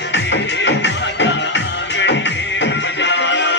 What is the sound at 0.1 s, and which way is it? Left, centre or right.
Music, left.